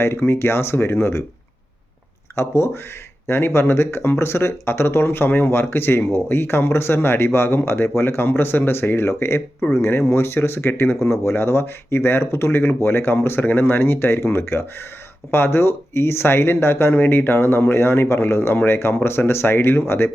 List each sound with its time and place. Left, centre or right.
0.0 s speech: left
2.3 s speech: left